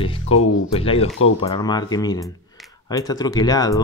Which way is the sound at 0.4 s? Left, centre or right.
Left.